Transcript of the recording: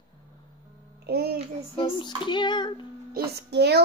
I'm scared. Is scared.